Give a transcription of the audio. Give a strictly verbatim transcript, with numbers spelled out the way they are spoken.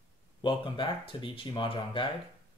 Welcome back to the Ichi Mahjong Guide.